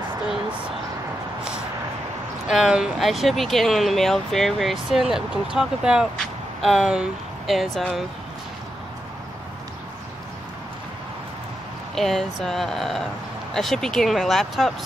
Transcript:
Threes. I should be getting in the mail very, very soon that we can talk about. I should be getting my laptop.